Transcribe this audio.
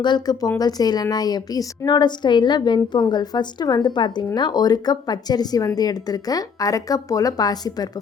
பொங்கலுக்கு பொங்கல் செய்யலைன்னா எப்படி? என்னோடய ஸ்டைலில் வெண்பொங்கல். ஃபஸ்ட்டு வந்து பார்த்திங்கன்னா 1 கப் பச்சரிசி வந்து எடுத்திருக்கேன். 1/2 கப் போல் பாசிப்பருப்பு.